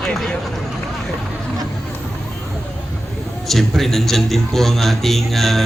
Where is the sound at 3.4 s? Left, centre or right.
Centre.